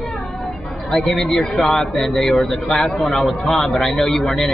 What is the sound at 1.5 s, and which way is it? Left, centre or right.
A man's voice, centre.